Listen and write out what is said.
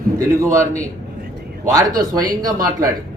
తెలుగు వారిని వారితో స్వయంగా మాట్లాడి.